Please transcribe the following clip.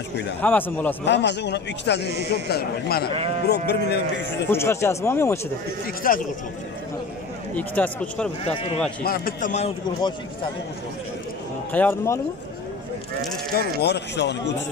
Qo'ylar. Hammasini bolasi bor. Hammasi uni ikkitasini qo'shib, bittasi urg'ochi. Mana birov 1 million 500. Qo'chqorchasi bormi yo'qmi ichida? Ikkitasi qo'chqorcha. Ikkitasi qo'chqor, bittasi urg'ochi. Mana bitta mana urg'ochi, ikkitasi qo'chqorcha. Qayerni moli bu? Mirishkor Vori qishlog'iniki.